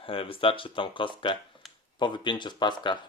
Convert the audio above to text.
Wystarczy tą kostkę po wypięciu z paska.